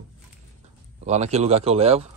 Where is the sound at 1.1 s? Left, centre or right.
Right.